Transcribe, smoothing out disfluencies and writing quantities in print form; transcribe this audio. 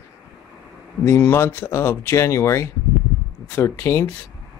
The month of January 13th.